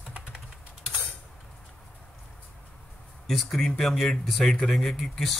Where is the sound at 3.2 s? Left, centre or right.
Centre.